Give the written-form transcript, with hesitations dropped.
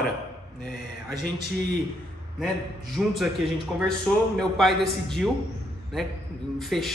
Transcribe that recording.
A gente, né, juntos aqui a gente conversou, meu pai decidiu, né, em fechar.